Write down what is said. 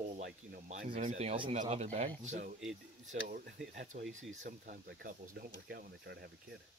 Like, you know, mind. Is there anything else in that leather bag? So that's why you see sometimes like couples don't work out when they try to have a kid.